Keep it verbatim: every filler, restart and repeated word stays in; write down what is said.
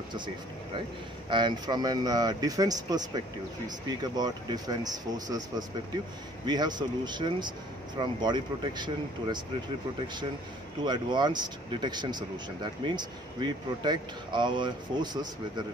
Safety, right? And from an uh, defense perspective, if we speak about defense forces perspective, we have solutions from body protection to respiratory protection to advanced detection solution. That means we protect our forces, whether